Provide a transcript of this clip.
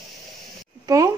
இப்போ.